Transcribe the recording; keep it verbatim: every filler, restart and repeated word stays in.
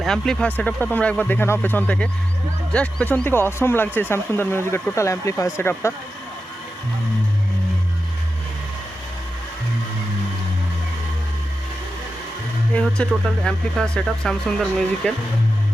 Amplifier set আপটা তোমরা একবার দেখে নাও পেছন থেকে, জাস্ট পেছন থেকে অসম লাগছে শ্যামসুন্দর মিউজিকের total amplifier set আপটা। এই হচ্ছে total amplifier set up Shyamsundar মিউজিকের।